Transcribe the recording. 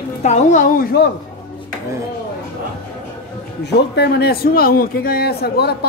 Tá 1-1 o jogo? É. O jogo permanece 1-1. Quem ganhar essa agora